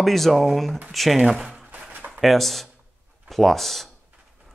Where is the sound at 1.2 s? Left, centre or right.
Centre.